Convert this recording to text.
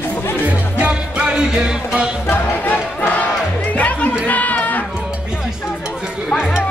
やっぱり原発、脱原発の道筋作れ。